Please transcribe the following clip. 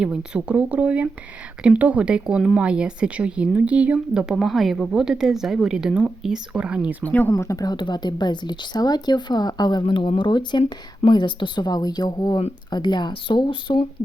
Рівень цукру у крові. Крім того, дайкон має сечогінну дію, допомагає виводити зайву рідину із організму. З нього можна приготувати безліч салатів, але в минулому році ми застосували його для соусу.